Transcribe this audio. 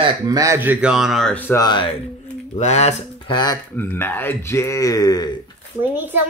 Pack magic on our side. Last pack magic. We need some.